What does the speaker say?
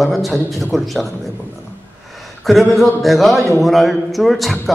건 자기 기득권을 주장하는 거예요, 보면. 그러면서 내가 영원할 줄 착각.